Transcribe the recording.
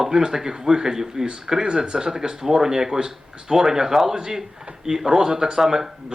Одним з таких виходів із кризи це все-таки створення галузі і розвиток саме.